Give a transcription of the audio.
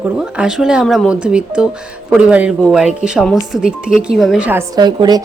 করব। আসলে আমরা মধ্যবিত্ত পরিবারের বউ আর কি, সমস্ত দিক থেকে কিভাবে সাশ্রয় করে।